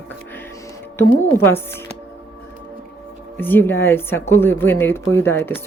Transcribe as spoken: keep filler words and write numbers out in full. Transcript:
Тому у вас з'являється, коли ви не відповідаєте.